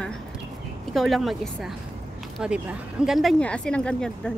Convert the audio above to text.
Ikaw lang mag-isa. O, diba? Ang ganda niya, as in, ang ganda.